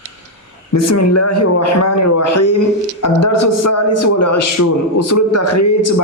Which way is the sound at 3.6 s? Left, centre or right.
Left.